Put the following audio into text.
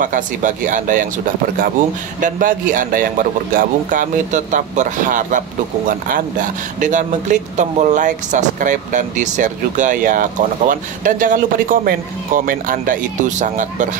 Kasih bagi Anda yang sudah bergabung, dan bagi Anda yang baru bergabung, kami tetap berharap dukungan Anda dengan mengklik tombol like, subscribe, dan di-share juga ya kawan-kawan. Dan jangan lupa di komen, komen Anda itu sangat berharga.